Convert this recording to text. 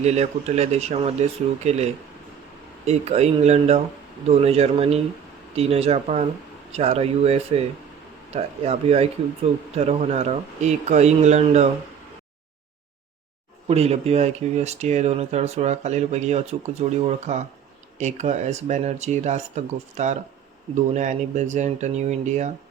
दिलेल्या कुठल्या देशामध्ये सुरू केले? एक इंग्लंड, दोन जर्मनी, तीन जपान, चार USA. तर या PYQचं उत्तर होणार एक इंग्लंड. पुढील PYQ STI 2016. खालीलपैकी अचूक जोडी ओळखा. एक एस बॅनर्जी, रास्त गुफ्तार. दोन Annie Besant, new India.